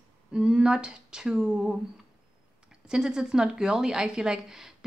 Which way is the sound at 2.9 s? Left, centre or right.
Centre.